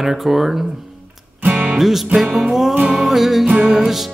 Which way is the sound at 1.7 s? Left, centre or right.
Centre.